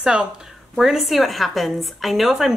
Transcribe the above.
So we're gonna see what happens. I know if I'm